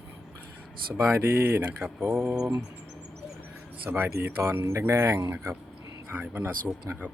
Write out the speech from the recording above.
สบายดีนะครับผม สบายดีตอนแรงๆนะครับถ่ายวันศุกร์นะครับ